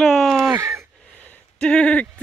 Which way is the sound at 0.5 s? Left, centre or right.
Right.